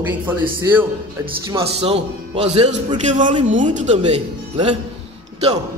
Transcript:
Alguém que faleceu, é de estimação, ou às vezes porque vale muito também, né? Então,